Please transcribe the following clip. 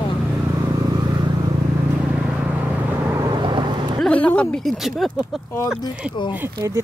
Wala naka-video. Adik, oh. Edit.